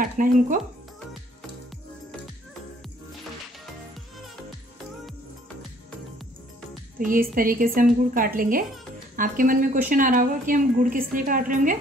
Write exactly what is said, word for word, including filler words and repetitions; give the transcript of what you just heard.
काटना है हमको। तो ये इस तरीके से हम गुड़ काट लेंगे। आपके मन में क्वेश्चन आ रहा होगा कि हम गुड़ किस लिए काट रहे होंगे।